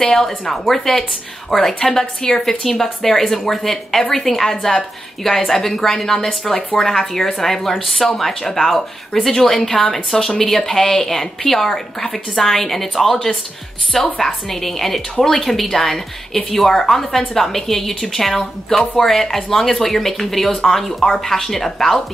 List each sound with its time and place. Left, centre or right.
0.0 s speech: centre
14.2 s speech: centre